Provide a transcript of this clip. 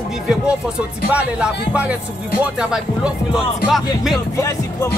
Rive wo, fò soti ba, lè lavi parèt sou rive w, travay pou l ofri lòt ti ba. Men BIC pran.